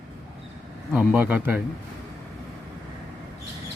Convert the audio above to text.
आंबा खात आहे.